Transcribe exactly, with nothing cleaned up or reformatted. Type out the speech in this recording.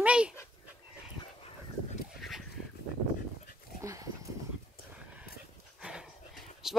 Mee.